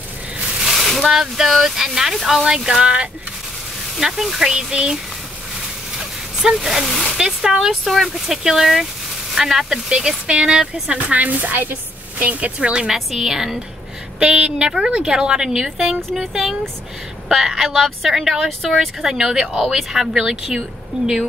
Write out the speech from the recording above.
Love those, and that is all I got. Nothing crazy. This dollar store in particular, I'm not the biggest fan of because sometimes I just think it's really messy and they never really get a lot of new things. But I love certain dollar stores because I know they always have really cute new